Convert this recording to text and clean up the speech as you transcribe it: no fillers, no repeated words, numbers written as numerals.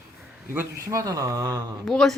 이거 좀 심하잖아. 뭐가?